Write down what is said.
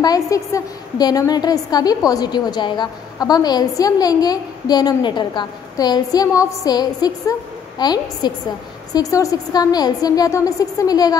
By 6, denominator इसका भी positive हो जाएगा। अब हम एलसीएम लेंगे डेनोमिनेटर का, तो LCM of 6 and 6, 6 और 6 का हमने एलसीएम लिया तो हमें 6 मिलेगा।